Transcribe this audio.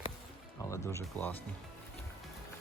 Але дуже класно.